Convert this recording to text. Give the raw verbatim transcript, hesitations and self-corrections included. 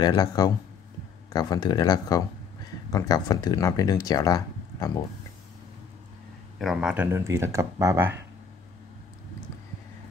Đây là không, các phần tử đây là không, còn các phần tử nằm trên đường chéo là là một. Do đó ma trận đơn vị là cấp ba ba.